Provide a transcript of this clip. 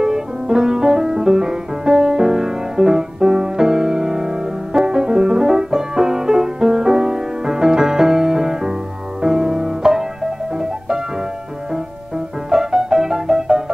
(no speech)